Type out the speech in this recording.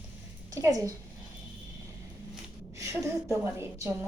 ঠিক আছে, শুধু তোমাদের জন্য।